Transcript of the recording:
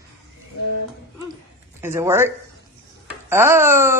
Does it work? Oh.